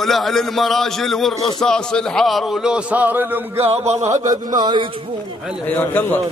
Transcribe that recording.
أهل المراجل والرصاص الحار، ولو صار المقابل أبد ما يجفون. حياك الله.